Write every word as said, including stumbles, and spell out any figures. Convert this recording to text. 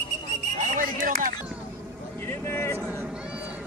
Right away to get on that. Get in there.